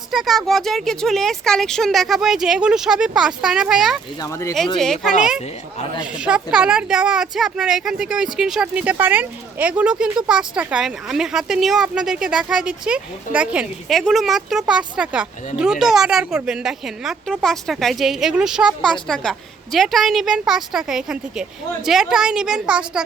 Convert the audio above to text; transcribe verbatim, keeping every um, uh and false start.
টাকা গজের কিছু লেস কালেকশন দেখাবো। এই যে এগুলো সবই পাঁচ, তাই না ভাইয়া? এই যে আমাদের এই যে এখানে সব কালার দেওয়া আছে, আপনারা এখান থেকেও স্ক্রিনশট নিতে পারেন। এগুলো কিন্তু পাঁচ টাকা। আমি হাতে নিয়েও আপনাদেরকে দেখায় দিচ্ছি। দেখেন এগুলো মাত্র পাঁচ টাকা, দ্রুত অর্ডার করবেন। দেখেন মাত্র পাঁচ টাকায়, যে এগুলো সব পাঁচ টাকা, যেটাই নেবেন পাঁচ টাকা, এখান থেকে যেটাই নেবেন পাঁচ টাকা।